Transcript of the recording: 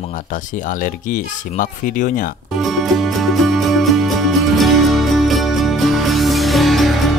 Mengatasi alergi. Simak videonya.